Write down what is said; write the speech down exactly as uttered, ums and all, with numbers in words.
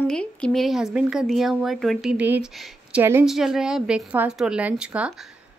कि मेरे हस्बैंड का दिया हुआ twenty days challenge चल रहा है ब्रेकफास्ट और लंच का।